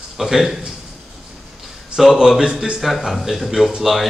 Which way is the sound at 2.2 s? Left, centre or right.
Centre.